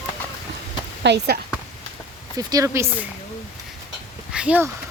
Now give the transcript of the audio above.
പൈസ 50 റുപ്പീസ്. അയ്യോ.